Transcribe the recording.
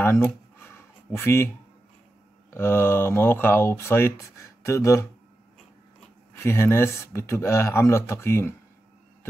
عنه. وفي مواقع أو website تقدر فيها ناس بتبقى عاملة التقييم.